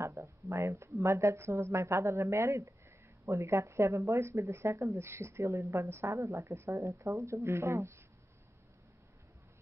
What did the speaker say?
That was my father married. When he got seven boys, with the second, she's still in Buenos Aires, like I told you before.